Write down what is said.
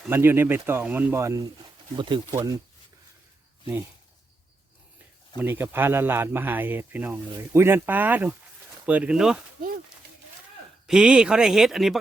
มันอยู่ในใบตอง มันบ่ถืกฝน นี่ มื้อนี้ก็พาหลานๆ มาหาเห็ดพี่น้องเอ้ย อุ้ย นั่นปลาดู เปิดขึ้นดู พี่เขาได้เห็ดอันนี้